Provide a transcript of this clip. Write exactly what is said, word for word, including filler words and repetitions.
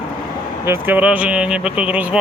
Є таке враження, ніби тут розвал.